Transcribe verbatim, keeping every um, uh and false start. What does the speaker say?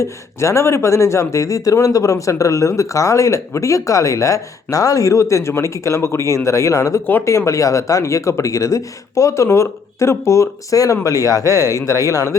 ஜனவரி பதினஞ்சாம் தேதி திருவனந்தபுரம் சென்ட்ரலிருந்து காலையில் விடிய காலையில் நாலு இருபத்தி அஞ்சு மணிக்கு கிளம்பக்கூடிய இந்த ரயிலானது கோட்டயம் வழியாகத்தான் இயக்கப்படுகிறது. போத்தனூர், திருப்பூர், சேலம் வழியாக இந்த ரயிலானது.